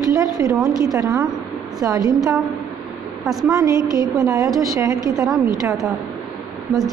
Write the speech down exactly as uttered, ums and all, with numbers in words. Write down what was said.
Hitler फ़िरौन की तरह ज़ालिम था। अस्मा ने एक केक बनाया जो शहद की तरह मीठा था।